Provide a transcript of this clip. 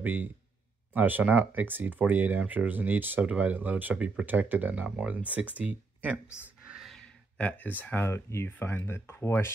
Shall not exceed 48 amperes, and each subdivided load shall be protected at not more than 60 amps. That is how you find the question.